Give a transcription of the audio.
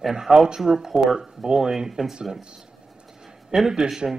and how to report bullying incidents. In addition,